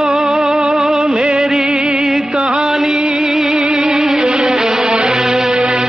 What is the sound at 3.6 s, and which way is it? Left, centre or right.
Music, centre.